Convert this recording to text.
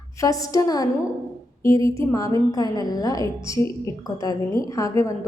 First ನಾನು ಈ ರೀತಿ ಮಾವಿನಕಾಯಿನೆಲ್ಲ ಹೆಚ್ಚಿ ಇಟ್ಕೋತಾ ಇದ್ದೀನಿ. ಹಾಗೆ ಒಂದು.